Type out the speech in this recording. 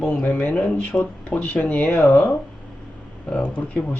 매매는 숏 포지션이에요. 그렇게 보시면.